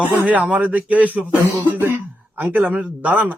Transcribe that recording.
তখন হে আমার দেখে এই বলছি যে আঙ্কেল আপনি দাঁড়ান।